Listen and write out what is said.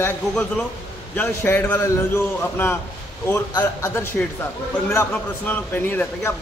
Black goggles लो या shade वाला ले लो जो अपना और अदर शेड्स आते हैं। पर मेरा अपना पर्सनल ओपिनियन रहता है कि आप।